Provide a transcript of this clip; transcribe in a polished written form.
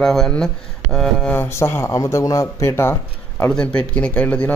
හොයන්න. සහ අමතක වුණා පෙටා අලුතෙන් පෙට් කෙනෙක් ඇවිල්ලා තියෙනවා.